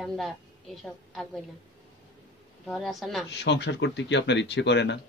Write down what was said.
আমরা এসব আগাইলাম, ডর আছে না। সংসার করতে কি আপনার ইচ্ছে করে না?